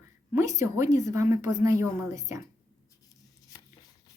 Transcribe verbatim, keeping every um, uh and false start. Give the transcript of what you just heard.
Ми сьогодні з вами познайомилися.